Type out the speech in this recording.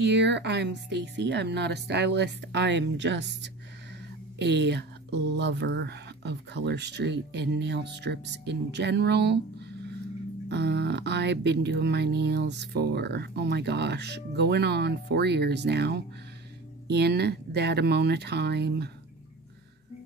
Here, I'm Stacy. I'm not a stylist. I'm just a lover of Color Street and nail strips in general. I've been doing my nails for, oh my gosh, going on 4 years now. In that amount of time,